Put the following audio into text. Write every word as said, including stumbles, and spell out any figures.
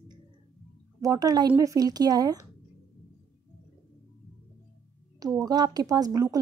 Water line में fill किया है। तो अगर आपके पास ब्लू कलर।